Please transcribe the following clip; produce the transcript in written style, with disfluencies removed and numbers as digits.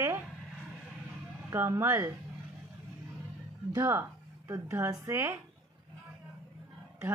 कमल। ध, तो ध से।